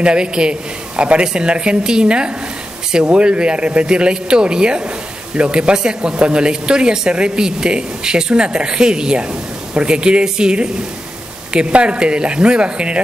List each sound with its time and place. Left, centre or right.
0.0 s a woman's voice: centre